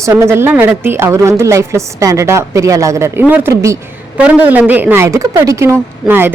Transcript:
சொன்னதெல்லாம் நடத்தி அவர் வந்து லைஃப்ல ஸ்டாண்டர்டாக பெரிய ஆள் ஆகுறாரு. இன்னொருத்தர் பி, பிறந்ததுலேருந்தே நான் எதுக்கு படிக்கணும், நான் எதுக்கு